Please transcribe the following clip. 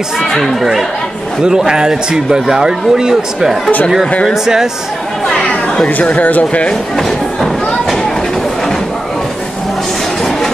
The clean break. Little attitude by Valerie. What do you expect? When you're a princess? Making sure her hair is okay.